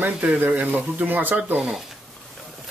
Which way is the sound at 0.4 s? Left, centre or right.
Right.